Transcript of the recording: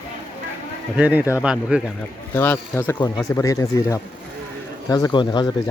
ประเพณีแต่ละบ้านบ่คือกันครับ แต่ว่าแถวสกลเขาสิบ่ได้เฮ็ดจังซี่เด้อครับ แถวสกลเขาจะไป